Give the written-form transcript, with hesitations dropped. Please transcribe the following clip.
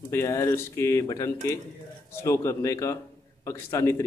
बगैर उसके बटन के स्लो करने का पाकिस्तानी तरीका।